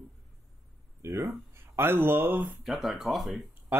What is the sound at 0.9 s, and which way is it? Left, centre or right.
Speech, right.